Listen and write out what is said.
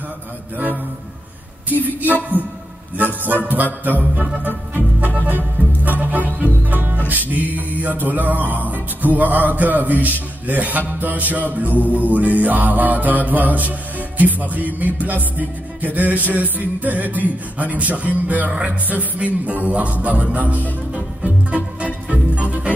האדם טבעי הוא לכל פרטיו. שנייה תולעת, קור עכביש, לחטא שבלול, יערת הדבש, כפרחים מפלסטיק, כדשא סינתטי, הנמשכים ברצף ממוח ברנש.